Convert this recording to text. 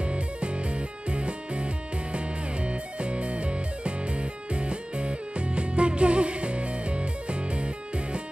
だけ。